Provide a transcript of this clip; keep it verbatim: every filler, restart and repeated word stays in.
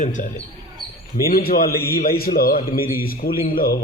మీ నుంచి వాళ్ళు ఈ వయసులో, అంటే మీరు ఈ స్కూలింగ్లో.